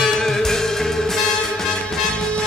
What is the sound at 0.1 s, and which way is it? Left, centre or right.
Music, centre.